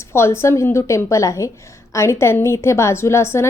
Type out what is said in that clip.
फॉल्सम Hindu temple आहे आणि त्यांनी इथे बाजूला असं ना.